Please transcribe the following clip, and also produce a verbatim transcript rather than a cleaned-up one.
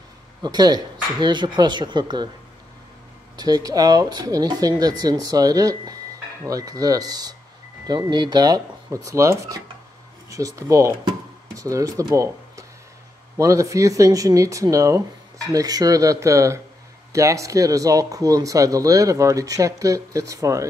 Okay, so here's your pressure cooker. Take out anything that's inside it, like this. Don't need that. What's left? Just the bowl. So there's the bowl. One of the few things you need to know is make sure that the gasket is all cool inside the lid. I've already checked it. It's fine.